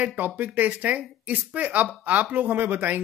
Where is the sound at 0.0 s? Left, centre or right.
Right.